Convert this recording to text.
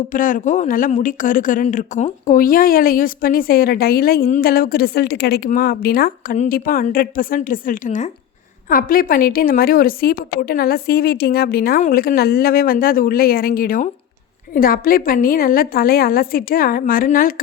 சூப்பராக இருக்கும். நல்லா முடி கரு கருன்னு இருக்கும். கொய்யா இலை யூஸ் பண்ணி செய்கிற டையில் இந்த அளவுக்கு ரிசல்ட் கிடைக்குமா அப்படின்னா கண்டிப்பாக 100% ரிசல்ட்டுங்க. அப்ளை பண்ணிவிட்டு இந்த மாதிரி ஒரு சீப்பு போட்டு நல்லா சீவிட்டிங்க அப்படின்னா உங்களுக்கு நல்லாவே வந்து அது உள்ளே இறங்கிடும். இதை அப்ளை பண்ணி நல்லா தலையை அலசிட்டு மறுநாள்.